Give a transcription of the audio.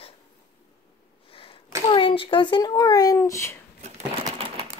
Orange goes in orange.